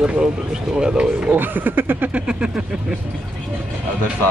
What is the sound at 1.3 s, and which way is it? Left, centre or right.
Speech, right.